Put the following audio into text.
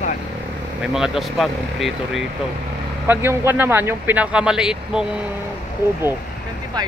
May mga dustpan, kumpleto rito. Pag yung kwan naman, yung pinakamaliit mong kubo, 25.